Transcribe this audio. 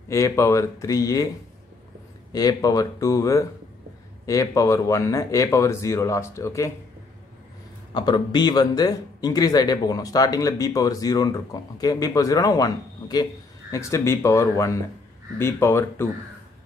A power 3, A power 2, A power 1, A power 0 last. Okay, அப்புறம் B வந்து increase ஆகிட்டே போகணும். ஸ்டார்டிங்கில் பி பவர் 0ன்னு இருக்கும். Okay, B power 0னா 1. Okay, next B power 1, B power 2.